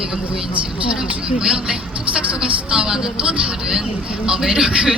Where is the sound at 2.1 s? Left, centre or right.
Right.